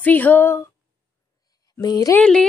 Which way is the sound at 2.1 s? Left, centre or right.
Left.